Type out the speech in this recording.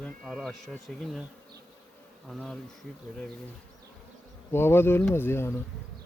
Arı aşağı çekince ana arı üşüyüp ölebiliyor. Bu havada ölmez yani.